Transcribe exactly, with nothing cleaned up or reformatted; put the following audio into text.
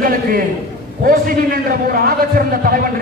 எங்களுக்கு கோசிமின் என்ற ஒரு ஆகச்சிறந்த தலைவன்.